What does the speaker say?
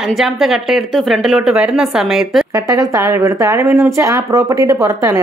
അഞ്ചാമത്തെ കട്ടയെടുത്ത് ഫ്രണ്ടിലോട്ട് വരുന്ന സമയത്ത് കട്ടകൾ താഴെ വീണു. താഴെ വീണെന്ന് വെച്ചാൽ ആ പ്രോപ്പർട്ടിയുടെ പുറത്താണ്.